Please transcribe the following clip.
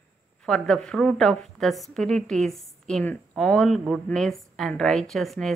For the fruit of the Spirit is in all goodness and righteousness.